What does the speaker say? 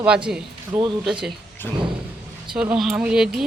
বাজে, রোদ উঠেছে। চলো, আমি রেডি।